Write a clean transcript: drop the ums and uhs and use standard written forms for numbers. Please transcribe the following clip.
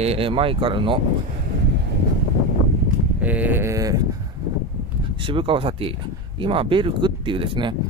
マイカルの、渋川サティ、今ベルクっていうですね、